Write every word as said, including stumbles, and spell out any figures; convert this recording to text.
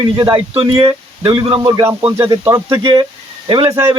নিজে দায়িত্ব নিয়ে দেউলি দু নম্বর গ্রাম পঞ্চায়েতের তরফ থেকে এমএলএ সাহেব।